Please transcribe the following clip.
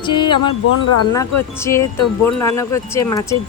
আমার বোন রান্না করছে, তো বোন রান্না করছে মাছের।